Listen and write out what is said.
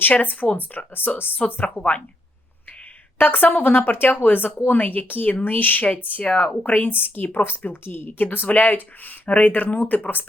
Через фонд соцстрахування. Так само вона протягує закони, які нищать українські профспілки, які дозволяють рейдернути профспілки.